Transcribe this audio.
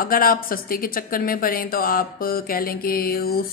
अगर आप सस्ते के चक्कर में पड़ें तो आप कह लें कि उस।